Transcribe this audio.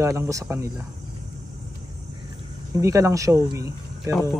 Galang mo sa kanila. Hindi ka lang showy, pero Opo.